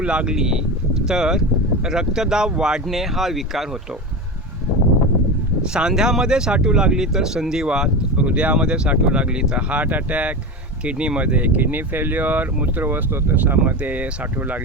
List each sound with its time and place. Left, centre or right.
0.0 s speech: centre
5.7 s speech: centre